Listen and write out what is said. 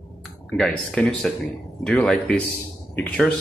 Guys, can you set me? Do you like these pictures?